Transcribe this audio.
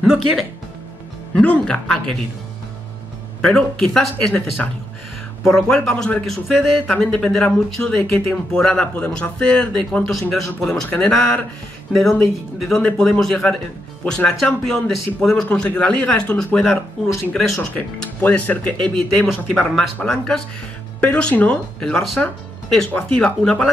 No quiere. Nunca ha querido. Pero quizás es necesario. Por lo cual vamos a ver qué sucede. También dependerá mucho de qué temporada podemos hacer, de cuántos ingresos podemos generar, de dónde podemos llegar pues en la Champions, de si podemos conseguir la Liga. Esto nos puede dar unos ingresos que puede ser que evitemos activar más palancas, pero si no, el Barça es o activa una palanca.